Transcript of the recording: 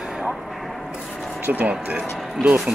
ちょっと待って、どうすん。